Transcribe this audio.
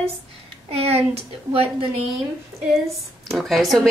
And what the name is. Okay, so